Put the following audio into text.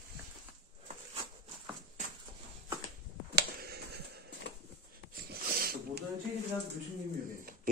Buradan öteye biraz götüm yemiyor benim.